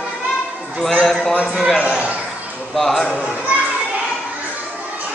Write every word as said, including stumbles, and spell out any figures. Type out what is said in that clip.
दो हज़ार पाँच में गया, वो बाहर हो गए।